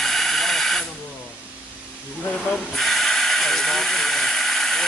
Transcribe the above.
你看也摆不住。